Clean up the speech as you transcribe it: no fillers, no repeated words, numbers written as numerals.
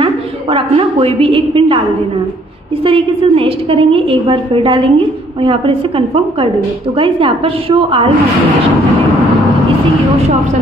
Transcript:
और अपना कोई भी एक पिन डाल देना है। इस तरीके से नेक्स्ट करेंगे, एक बार फिर डालेंगे और यहाँ पर इसे कंफर्म कर देंगे। तो गाइस यहाँ पर show all notification करेंगे, इसी शो ऑप्शन।